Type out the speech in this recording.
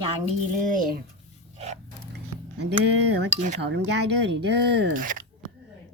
อย่างดีเลย มาเด้อมากินข้าวนำยายเด้อนี่เด้อ